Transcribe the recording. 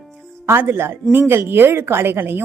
ஆதலால் நீங்கள் 7 காளைகளையும்